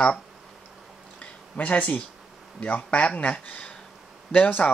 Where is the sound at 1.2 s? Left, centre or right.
Left.